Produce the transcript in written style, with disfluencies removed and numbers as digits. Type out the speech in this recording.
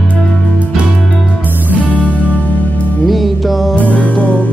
Ni tampoco.